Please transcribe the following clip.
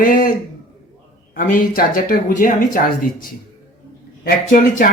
আমি চার্জারটা গুঁজে আমি চার্জ দিচ্ছি। অ্যাকচুয়ালি।